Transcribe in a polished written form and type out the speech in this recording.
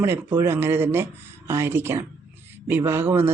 നമ്മളെപ്പോഴും അങ്ങനെ തന്നെ ആയിരിക്കണം. വിവാഹം.